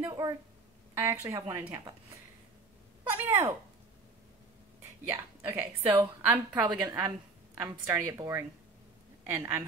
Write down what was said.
Or I actually have one in Tampa. Let me know. Yeah, okay, so I'm starting to get boring, and I'm